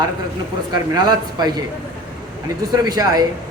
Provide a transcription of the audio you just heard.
भारतरत्न पुरस्कार मिळालाच पाहिजे. आणि दुसरा विषय आहे.